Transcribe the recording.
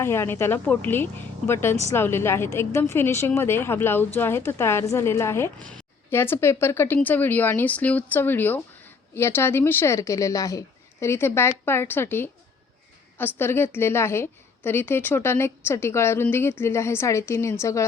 आहे आणि त्याला पोटली बटन्स लावलेले आहेत. एकदम फिनिशिंगमध्ये हा ब्लाऊज जो आहे तो तयार झालेला आहे. याचं पेपर कटिंगचा व्हिडिओ आणि स्लीव्हचा व्हिडिओ याच्या आधी मी शेअर केलेला आहे. तर इथे बॅक पार्टसाठी अस्तर घेतलेलं आहे. तर इथे छोटा नेकसाठी गळा रुंदी घेतलेली आहे 3.5 इंच गळा.